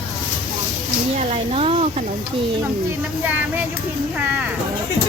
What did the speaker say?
อันนี้อะไรเนาะขนมจีน ขนมจีนน้ำยาแม่ยุพินค่ะ อ๋อจ้า